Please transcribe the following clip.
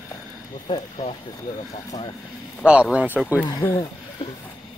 What's that cross just lit up on fire? I ought to run so quick.